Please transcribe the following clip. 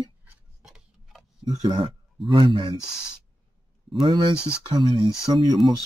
Look at that. Romance. Romance is coming in. Some of you